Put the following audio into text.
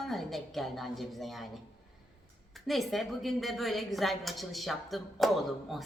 Hani denk geldi anca bize yani. Neyse, bugün de böyle güzel bir açılış yaptım. Oğlum.